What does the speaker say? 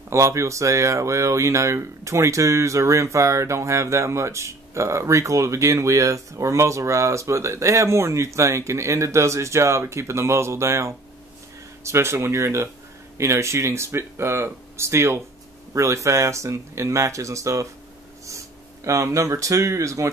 A lot of people say, well, you know, 22s or rimfire don't have that much recoil to begin with, or muzzle rise, but they have more than you think, and it does its job at keeping the muzzle down, especially when you're into, you know, shooting steel really fast and in matches and stuff. Number two is going